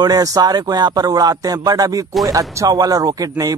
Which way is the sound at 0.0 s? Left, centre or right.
Right.